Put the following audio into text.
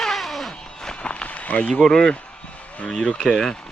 이거를 이렇게.